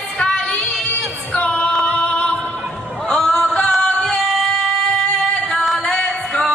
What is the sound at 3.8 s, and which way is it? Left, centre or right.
Singing, centre.